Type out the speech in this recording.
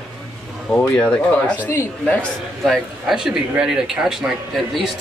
Oh yeah, that color. Actually, next, like, I should be ready to catch like at least